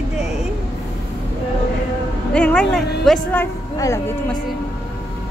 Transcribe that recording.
Day. Yang lain lah, Westlife. Ah, lagu itu masih.